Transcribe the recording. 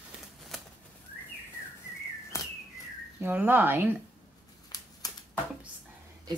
Your line, oops, is